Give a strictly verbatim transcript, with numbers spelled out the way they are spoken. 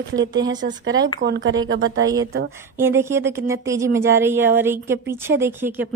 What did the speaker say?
देख लेते हैं सब्सक्राइब कौन करेगा बताइए। तो ये देखिए तो कितने तेजी में जा रही है और इनके पीछे देखिए कितना।